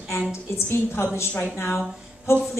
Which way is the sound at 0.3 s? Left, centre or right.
Left.